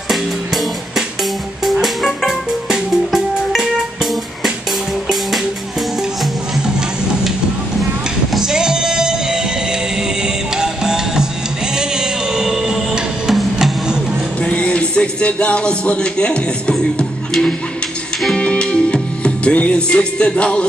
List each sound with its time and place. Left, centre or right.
0.1 s music: centre
8.3 s music: centre
14.4 s a sound: left
17.3 s music: centre
18.3 s music: centre